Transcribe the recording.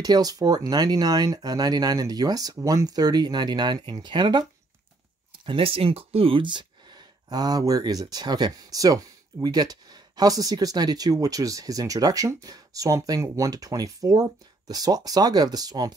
Retails for $99.99 in the US, $130.99 in Canada. And this includes, where is it? Okay, so we get House of Secrets 92, which is his introduction, Swamp Thing 1 to 24, the Saga of the Swamp